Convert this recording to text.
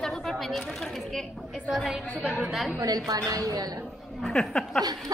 Estar súper pendientes porque es que esto va a salir súper brutal. Con el pan ahí, véala.